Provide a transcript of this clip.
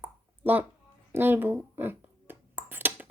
Lan ne bu? Heh.